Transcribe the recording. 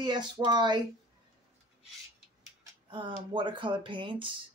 CSY watercolor paints.